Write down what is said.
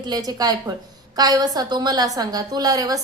घेतल्याचे काय फळ? काय वसा तो मला सांगा. तुला रे.